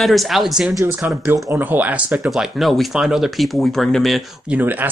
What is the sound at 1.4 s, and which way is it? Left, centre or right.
Speech, right.